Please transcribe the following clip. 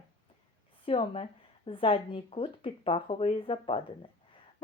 Сьоме. Задній кут підпахової западини.